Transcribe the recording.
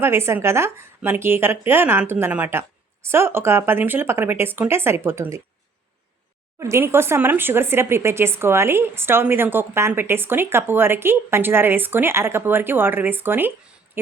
వేసాం కదా, మనకి కరెక్ట్గా నానుతుందన్నమాట. సో ఒక 10 నిమిషాలు పక్కన పెట్టేసుకుంటే సరిపోతుంది. ఇప్పుడు దీనికోసం మనం sugar syrup prepare చేసుకోవాలి. స్టవ్ మీద ఇంకొక ప్యాన్ పెట్టేసుకొని కప్పు వరకు పంచదార వేసుకొని అరకప్పు వరకు వాటర్ వేసుకొని.